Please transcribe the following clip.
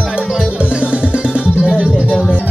จะได้เสร็จเร็วๆ